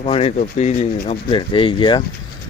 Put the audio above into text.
પાણી તો પી લઈને કમ્પ્લીટ થઈ ગયા.